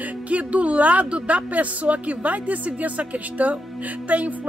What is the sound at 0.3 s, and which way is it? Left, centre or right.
A woman's voice, right.